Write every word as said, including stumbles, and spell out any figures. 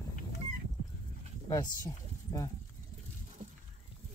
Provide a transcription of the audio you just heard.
بس.